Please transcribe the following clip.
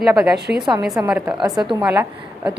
बघा श्री स्वामी समर्थ असं तुम्हाला.